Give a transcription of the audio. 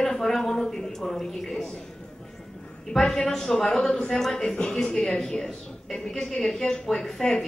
Αφορά μόνο την οικονομική κρίση. Υπάρχει ένα σοβαρότατο θέμα εθνικής κυριαρχίας. Εθνικής κυριαρχίας που εκφεύγει.